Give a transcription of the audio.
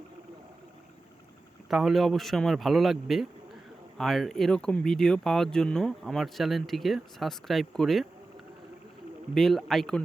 তাহলে অবশ্যই আমার ভালো লাগবে। আর এরকম ভিডিও পাওয়ার জন্য আমার চ্যানেলটিকে সাবস্ক্রাইব করে বেল আইকন।